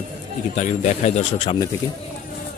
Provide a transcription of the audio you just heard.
একটু তাকে দেখায় দর্শক সামনে থেকে।